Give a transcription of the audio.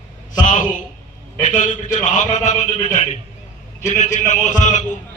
సాహు ఎట్లా చూపించారు ఆ ప్రతాపం చూపించండి. చిన్న చిన్న మోసాలకు.